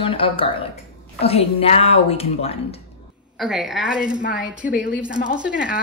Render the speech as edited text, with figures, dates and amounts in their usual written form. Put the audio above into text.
Of garlic. Okay, now we can blend. Okay, I added my 2 bay leaves. I'm also gonna